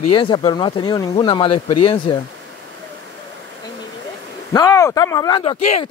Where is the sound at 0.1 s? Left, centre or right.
Centre.